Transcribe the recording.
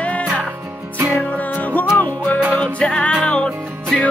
Tear the whole world down.